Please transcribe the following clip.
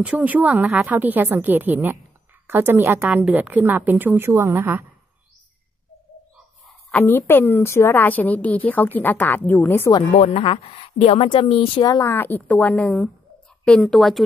ช่วงๆนะคะ เท่าที่แค่สังเกตเห็นเนี่ยเขาจะมีอาการเดือดขึ้นมาเป็นช่วงๆนะคะ อันนี้เป็นเชื้อราชนิดดีที่เขากินอากาศอยู่ในส่วนบนนะคะ เดี๋ยวมันจะมีเชื้อราอีกตัวหนึ่ง เป็นตัวจุ